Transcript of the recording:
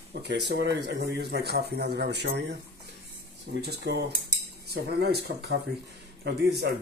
Okay, so what I'm going to use my coffee now that I was showing you. So we just go, so for a nice cup of coffee, now these are